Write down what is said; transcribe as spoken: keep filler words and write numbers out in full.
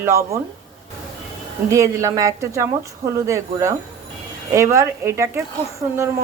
লবণ, দিয়ে দিলাম একটা চামচ হলুদের গুঁড়া। এবার এটাকে খুব সুন্দর।